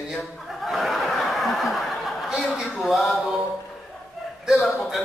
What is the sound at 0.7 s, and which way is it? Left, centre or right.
Speech, centre.